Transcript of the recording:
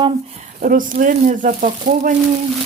Рослини запаковані.